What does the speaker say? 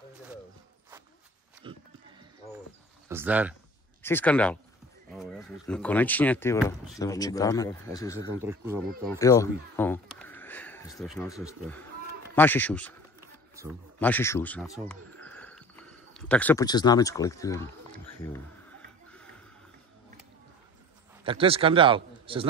Zdar. Jsi skandál. Ahoj, já jsem No skandál. konečně, ty vole, se Posílá mě čekáme. brácha, já jsem se tam trošku zamotal v Jo, křoví. no. To je strašná cesta. Máš šus. Co? Máš šus. Na co? Tak se pojď seznámit s kolektivem. Ach jo. Tak to je skandál.